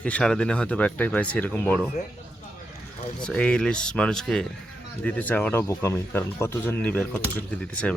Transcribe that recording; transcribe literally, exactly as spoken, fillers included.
কি সারাদিনে হয়তো বা একটাই পাইছি এরকম বড়। So, এই ইলিশ মানুষকে দিতে চাওয়াটাও বোকামি, কারণ কতজন নিবে আর কতজনকে দিতে চাইবে।